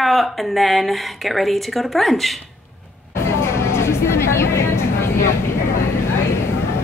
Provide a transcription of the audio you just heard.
And then get ready to go to brunch. Did you see the menu?